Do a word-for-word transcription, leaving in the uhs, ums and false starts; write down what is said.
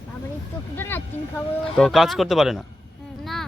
বাবার এই চোখটা না তিন খাবো। তো কাজ করতে পারে না? না।